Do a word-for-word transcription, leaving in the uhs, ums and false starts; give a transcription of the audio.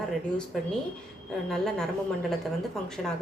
Reduce பண்ணி நல்ல நரம்பு மண்டலத்தை வந்து ஃபங்க்ஷன் ஆக.